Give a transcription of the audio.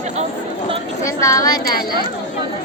Seni dava ederler.